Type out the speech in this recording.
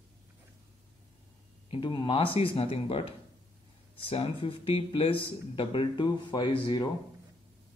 Into mass is nothing but 750 plus 2250.